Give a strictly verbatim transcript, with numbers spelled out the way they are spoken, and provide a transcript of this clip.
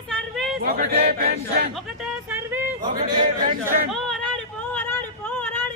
Service. ఒకటే pension. ఒకటే service. ఒకటే పెన్షన్. పోరాడి పోరాడి పోరాడి.